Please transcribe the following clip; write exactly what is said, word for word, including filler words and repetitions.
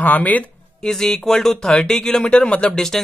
Hamid is equal to thirty kilometre, मतलब distance.